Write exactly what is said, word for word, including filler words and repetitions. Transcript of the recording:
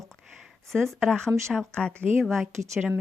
Siz rahm-shafqatli va kechirimli.